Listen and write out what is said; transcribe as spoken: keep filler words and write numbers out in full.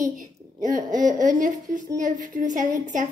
Euh, euh, neuf plus neuf, je savais que ça.